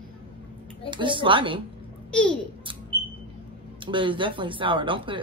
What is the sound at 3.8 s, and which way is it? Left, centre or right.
Speech, centre.